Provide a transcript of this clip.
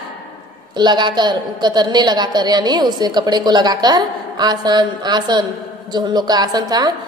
लगाकर, कतरने लगाकर यानी उस कपड़े को लगाकर आसन, आसन जो हम लोग का आसन था।